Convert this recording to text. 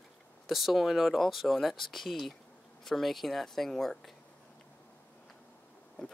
the solenoid also, and that's key for making that thing work.